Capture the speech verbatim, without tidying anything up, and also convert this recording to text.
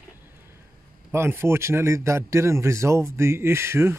But unfortunately that didn't resolve the issue.